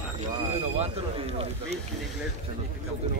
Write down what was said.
90 non li In inglese significa.